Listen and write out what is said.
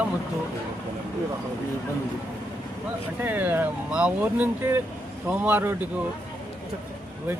ముత్తు. అంటే మా ఊరు నుంచి సోమా రోడ్డుకు.